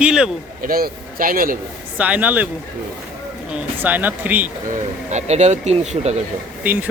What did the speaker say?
কি লেবু? এটা চায়না লেবু। চায়না লেবু, চায়না 3। হ্যাঁ, আর এটা হবে 300 টাকা। 300।